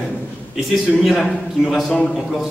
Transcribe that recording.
Et c'est ce miracle qui nous rassemble encore.